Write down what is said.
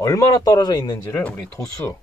얼마나 떨어져 있는지를 우리 도수.